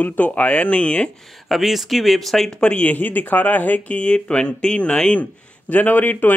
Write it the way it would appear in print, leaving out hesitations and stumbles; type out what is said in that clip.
तो आया नहीं है। अभी इसकी वेबसाइट पर यही दिखा रहा है कि ये 29 जनवरी।